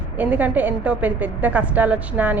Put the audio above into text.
ఎందుకంటే ఎంతో పెద్ద పెద్ద కష్టాలు వచ్చినా.